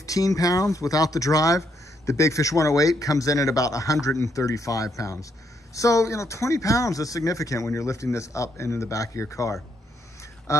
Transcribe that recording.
15 pounds without the drive. The BigFish 108 comes in at about 135 pounds. So, you know, 20 pounds is significant when you're lifting this up into the back of your car.